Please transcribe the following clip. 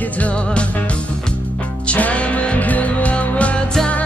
Guitar. Chiming good.